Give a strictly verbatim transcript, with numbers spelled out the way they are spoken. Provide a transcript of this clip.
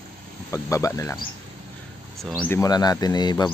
Pagbaba na lang. So hindi muna natin ibaba.